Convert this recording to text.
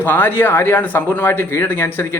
ഭാര്യ ആരെയാണ് സമ്പൂർണ്ണമായിട്ട് കീഴടങ്ങി അനുസരിക്കേണ്ടത്?